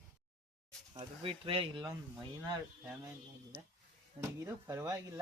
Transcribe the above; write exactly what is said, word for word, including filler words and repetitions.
ಅದು ಬಿಟ್ಟರೆ ಇಲ್ಲೊಂದು ಮೈನರ್ ಡ್ಯಾಮೇಜ್ ಆಗಿದೆ. ನನಗಿದು ಪರವಾಗಿಲ್ಲ.